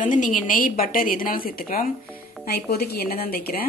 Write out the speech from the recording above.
வந்து நீங்கள் நெய், பட்டர் எதுனாலும் சேர்த்துக்கலாம். நான் இப்போதைக்கு எண்ணெய் தான் தேய்க்கிறேன்.